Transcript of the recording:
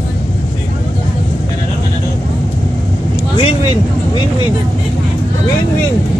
Win, win, win, win. Win, win.